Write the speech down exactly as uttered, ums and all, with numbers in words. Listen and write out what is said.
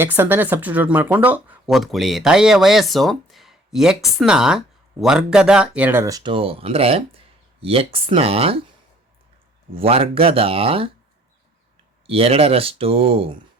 X ಅಂತಲೇ substitute ಮಾಡಿಕೊಂಡು ಓದ್ಕೊಳ್ಳಿ. ತಾಯಿಯ ವಯಸ್ಸು ಎಕ್ಸ್ನ ವರ್ಗದ ಎರಡರಷ್ಟು, ಅಂದರೆ ಎಕ್ಸ್ನ ವರ್ಗದ ಎರಡರಷ್ಟು.